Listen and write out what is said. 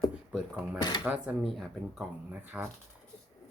เปิดกล่องมาก็จะมีเป็นกล่องนะครับ